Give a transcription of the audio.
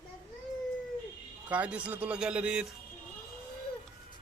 काय दिसलं तुला गॅलरीत?